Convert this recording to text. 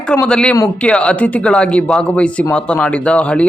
ಕಾರ್ಯಕ್ರಮದಲ್ಲಿ ಮುಖ್ಯ ಅತಿಥಿಗಳಾಗಿ ಭಾಗವಹಿಸಿ ಮಾತನಾಡಿದ.